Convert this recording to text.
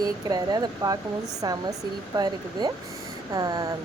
கேட்குறாரு. அதை பார்க்கும்போது செம சிரிப்பாக இருக்குது.